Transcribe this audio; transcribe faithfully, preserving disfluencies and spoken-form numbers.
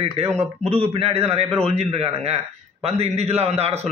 உங்கள் முதுகு பின்னாடி தான் நிறைய பேர் ஒளிஞ்சின்னு இருக்கானுங்க, வந்து இண்டிவிஜுவலாக வந்து ஆட சொல்லு.